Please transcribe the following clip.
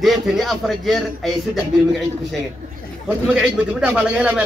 84 jeer ayay 3 beri magaciida ku sheegeen. Horta magaciid ma dibdhaaf baa laga helaa?